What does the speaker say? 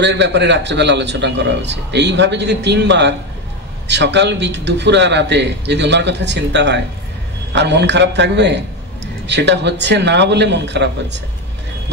ব্যাপারে রাত্রেবেলা আলোচনা করা উচিত। এইভাবে যদি তিনবার সকাল, দুপুর আর রাতে যদি ওনার কথা চিন্তা হয়, আর মন খারাপ থাকবে? সেটা হচ্ছে না বলে মন খারাপ হচ্ছে।